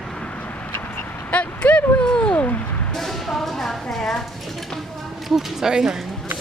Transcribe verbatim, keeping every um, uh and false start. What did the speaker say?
At Goodwill! Ooh, sorry.